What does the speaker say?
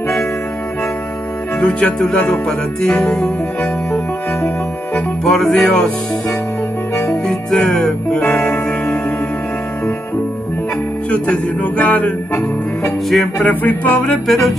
Luché a tu lado para ti, por Dios, y te perdí. Yo te di un hogar, siempre fui pobre, pero